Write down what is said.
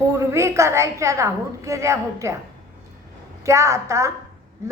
पूर्वी करायच्या राहून गेल्या होत्या त्या आता.